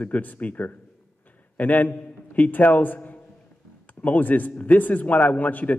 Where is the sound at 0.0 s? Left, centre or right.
Left.